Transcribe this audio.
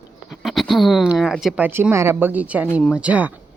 આજે પાછી મારા બગીચાની મજા.